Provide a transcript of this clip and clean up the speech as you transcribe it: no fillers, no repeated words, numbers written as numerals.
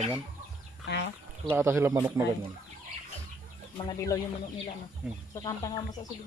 Ganyan. Ha? Wala ata sila manok na ganyan. Mga dilaw yung manok nila, no? Hmm. Sa kanta nga mas.